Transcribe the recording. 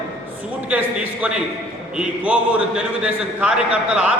Suit case తీసుకొని ఈ కోవూరు తెలుగుదేశం కార్యకర్తల.